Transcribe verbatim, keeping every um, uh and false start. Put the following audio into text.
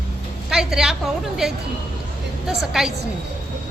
काहीतरी अफवा उडून द्यायची, तसं काहीच नाही.